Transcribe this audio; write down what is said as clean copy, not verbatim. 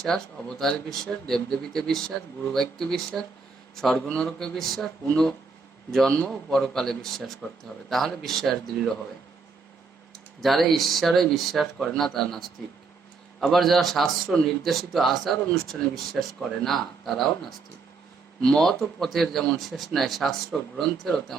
অবতারে বিশ্বাস, দেবদেবীতে বিশ্বাস, গুরুবাক্যে বিশ্বাস, স্বর্গনরকে বিশ্বাস, পুনর্জন্ম ও পরকালে বিশ্বাস করতে হবে, তাহলে বিশ্বাস দৃঢ় হবে। যারা ঈশ্বরে বিশ্বাস করে না তারা নাস্তিক। আবার যারা শাস্ত্র নির্দেশিত আচার অনুষ্ঠানে বিশ্বাস করে না তারাও নাস্তিক। মত ও পথের যেমন শেষ নাই, শাস্ত্র গ্রন্থেরও তেমন।